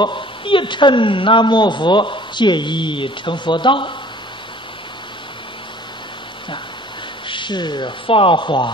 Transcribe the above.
一称南无佛，皆已成佛道。是法华。